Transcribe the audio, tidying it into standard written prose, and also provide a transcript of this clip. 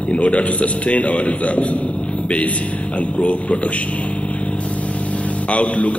In order to sustain our reserves base and grow production. Outlook.